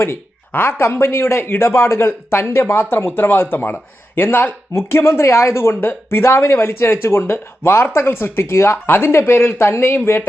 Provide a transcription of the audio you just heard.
ആ കമ്പനിയുടെ ഇടപാടുകൾ തൻ്റെ മാത്രം ഉത്തരവാദിത്തമാണ്. എന്നാൽ മുഖ്യമന്ത്രി ആയതുകൊണ്ട് പിതാവിനെ വലിച്ചിഴച്ചുകൊണ്ട് വാർത്തകൾ സൃഷ്ടിക്കുക, അതിൻ്റെ പേരിൽ തന്നെയും